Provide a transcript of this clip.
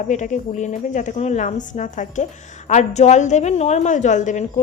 এটাকে গুলিয়ে নেবেন যাতে কোনো লামস না থাকে। আর জল দেবেন, নর্মাল জল দেবেন।